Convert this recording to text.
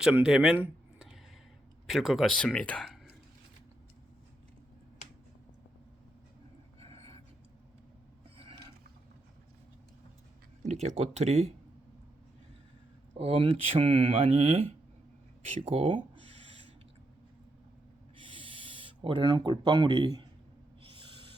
쯤 되면 필 것 같습니다. 이렇게 꽃들이 엄청 많이 피고 올해는 꿀방울이.